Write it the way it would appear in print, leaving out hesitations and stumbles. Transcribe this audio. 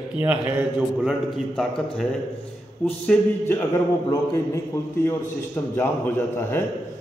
शक्तियाँ है, जो ब्लड की ताकत है, उससे भी अगर वो ब्लॉकेज नहीं खुलती और सिस्टम जाम हो जाता है।